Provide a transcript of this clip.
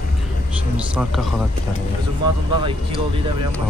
Shimiz arka holatlari. O'zim baqa 2 kilo deydi.